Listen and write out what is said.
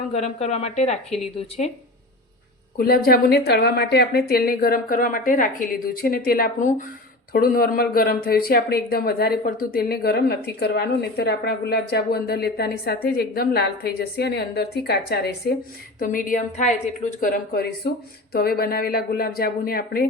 ગરમ કરવા માટે રાખી લીધું છે. ગુલાબજાંબુને તળવા માટે આપણે તેલને ગરમ કરવા માટે રાખી લીધું છે અને તેલ આપણું થોડું નોર્મલ ગરમ થયું છે. આપણે એકદમ વધારે પડતું તેલને ગરમ નથી કરવાનું, નહીંતર આપણા ગુલાબજાંબુ અંદર લેતાની સાથે જ એકદમ લાલ થઈ જશે અને અંદરથી કાચા રહેશે. તો મીડિયમ થાય તેટલું જ ગરમ કરીશું. તો હવે બનાવેલા ગુલાબજાંબુને આપણે